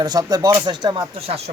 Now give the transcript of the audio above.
সবথেকে বড় সাইজটা মাত্র 700।